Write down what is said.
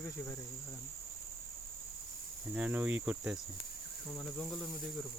বেশি বাইরে বাগান। এনে ই করতেছে। মানে জঙ্গলের মধ্যেই করবো।